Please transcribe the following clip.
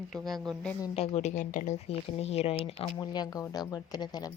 గా Gunde Ninda Gudi Gantalu serial heroine Amulya Gowda birthday.